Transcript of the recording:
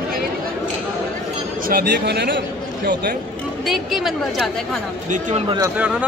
शादी का खाना है ना, क्या होता है, देख के मन भर जाता है खाना, देख के मन भर जाता है। और ना।